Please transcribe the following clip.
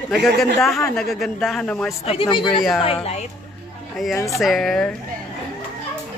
Nagagandahan ng mga staff ng Brea. Ayan, sir.